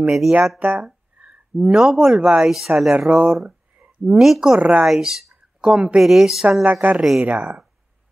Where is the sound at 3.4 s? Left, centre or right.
Centre.